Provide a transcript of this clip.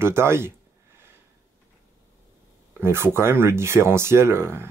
De taille. Mais il faut quand même le différentiel.